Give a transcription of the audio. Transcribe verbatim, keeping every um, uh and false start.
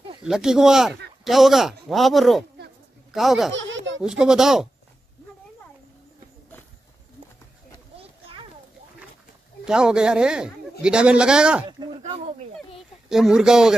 लक्की कुमार क्या होगा वहां पर रो क्या होगा उसको बताओ। क्या हो गया रे? गीटा बेन लगाएगा? मुर्गा हो गया। ये मुर्गा हो गया।